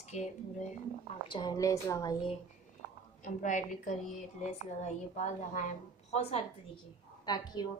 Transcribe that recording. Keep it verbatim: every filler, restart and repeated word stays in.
के पूरे आप चाहे लेस लगाइए, एम्ब्रॉयडरी करिए, लेस लगाइए, बाल लगाएं, बहुत सारे तरीके ताकि वो।